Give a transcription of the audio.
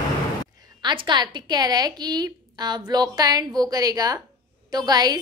आज कार्तिक कह रहा है कि व्लॉग का एंड वो करेगा, तो गाइस।